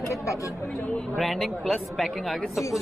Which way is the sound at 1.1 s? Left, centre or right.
Centre.